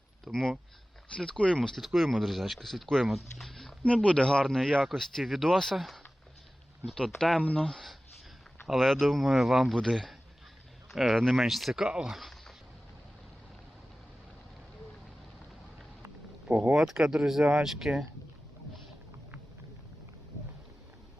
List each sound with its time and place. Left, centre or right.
0.3 s speech: centre
3.8 s speech: centre
7.2 s speech: centre
7.5 s speech: centre
11.2 s speech: centre
11.4 s speech: centre
12.0 s a sound: centre
16.5 s speech: right
16.7 s speech: centre